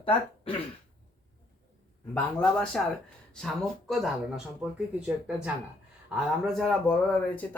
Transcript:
অর্থাৎ বাংলা ভাষার সামগ্রিক ধারণা সম্পর্কে কিছু একটা জানা। আর আমরা যারা বড়রা রয়েছে।